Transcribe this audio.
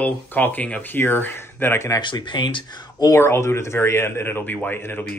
Caulking up here that I can actually paint, or I'll do it at the very end and it'll be white and it'll be